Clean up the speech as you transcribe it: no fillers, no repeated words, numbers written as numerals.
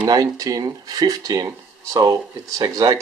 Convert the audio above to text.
1915, so it's exactly.